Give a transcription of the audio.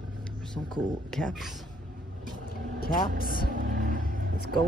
Some cool caps. Caps. Let's go.